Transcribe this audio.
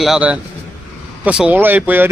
അല്ലാതെ ഇപ്പൊ സോളോ ആയി പോയി.